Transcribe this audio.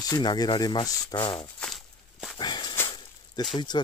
石投げられました。で、そいつは。